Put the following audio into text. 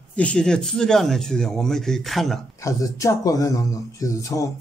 一些的资料呢，就是我们可以看到，它是甲骨文当中，就是从。